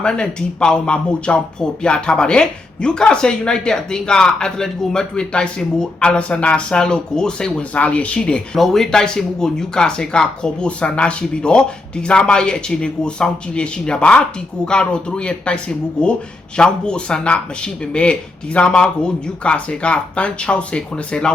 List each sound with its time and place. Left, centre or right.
0.0 s speech: left
7.7 s speech: left
8.5 s speech: centre; by 21.3 s left